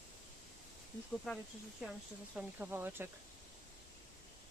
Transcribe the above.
Już go prawie przerzuciłam, jeszcze został mi kawałeczek.